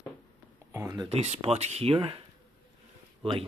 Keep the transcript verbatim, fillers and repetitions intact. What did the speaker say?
On this spot here, like.